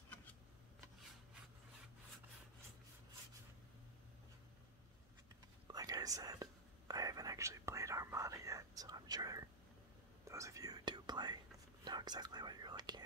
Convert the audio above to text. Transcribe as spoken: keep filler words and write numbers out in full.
Like I said, I haven't actually played Armada yet, so I'm sure those of you who do play know exactly what you're looking